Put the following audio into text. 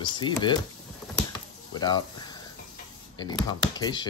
Receive it without any complication.